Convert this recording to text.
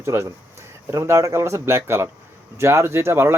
চলে আসবেন। এটার মধ্যে আরেকটা কালার আছে ব্ল্যাক কালার, যার যেটা ভালো।